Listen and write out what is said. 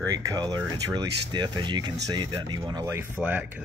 Great color. It's really stiff, as you can see. It doesn't even want to lay flat because